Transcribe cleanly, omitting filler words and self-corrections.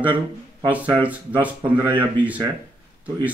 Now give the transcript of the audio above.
अगर पस सेल्स 10, 15 या 20 है तो इस।